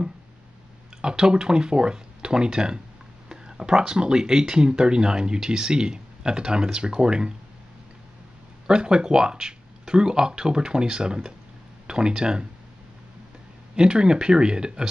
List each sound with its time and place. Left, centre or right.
1.0 s speech: right
8.6 s speech: centre
13.7 s speech: right